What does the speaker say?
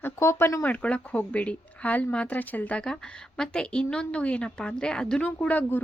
ಕೋಪನೂ ಮಾಡ್ಕೊಳಕ್ಕೆ ಹೋಗಬೇಡಿ ಹಾಲು ಮಾತ್ರ ಚೆಲ್ಲಿದಾಗ. ಮತ್ತು ಇನ್ನೊಂದು ಏನಪ್ಪ ಅಂದರೆ, ಅದನ್ನು ಕೂಡ ಗುರು.